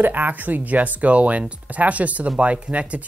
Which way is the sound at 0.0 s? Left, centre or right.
Right.